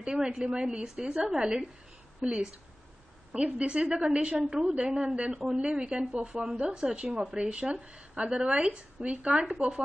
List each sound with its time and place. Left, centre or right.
0.0 s a woman's voice: centre